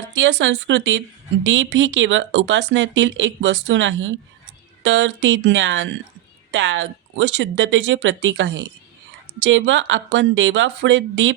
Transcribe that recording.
भारतीय संस्कृतीत दीप ही केवळ उपासनेतील एक वस्तू नाही, तर ती ज्ञान, त्याग व शुद्धतेचे प्रतीक आहे. जेव्हा आपण देवापुढे दीप.